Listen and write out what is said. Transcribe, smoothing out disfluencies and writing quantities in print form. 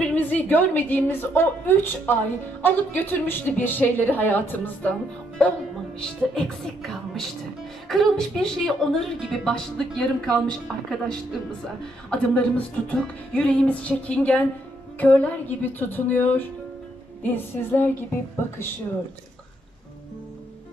Birbirimizi görmediğimiz o 3 ay alıp götürmüştü bir şeyleri hayatımızdan. Olmamıştı, eksik kalmıştı. Kırılmış bir şeyi onarır gibi başladık yarım kalmış arkadaşlığımıza. Adımlarımız tutuk, yüreğimiz çekingen, körler gibi tutunuyor, dilsizler gibi bakışıyorduk.